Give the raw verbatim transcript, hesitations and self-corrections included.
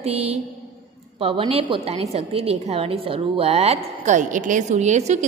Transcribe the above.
પવને પોતાની શક્તિ દેખાડવાની શરૂઆત કરી. એટલે સૂર્યએ શું કીધું?